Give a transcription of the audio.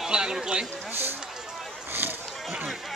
Flag on the play.